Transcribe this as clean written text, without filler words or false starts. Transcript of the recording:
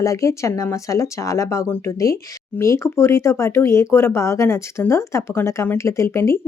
అలాగే చన్నా మసాలా చాలా బాగుంటుంది. మీకు పూరీతో పాటు ఏ కూర బాగా నచ్చుతుందో తప్పకుండా కామెంట్లో తెలిపండి.